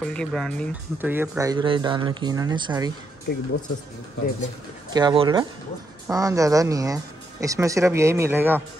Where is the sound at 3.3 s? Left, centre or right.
Left.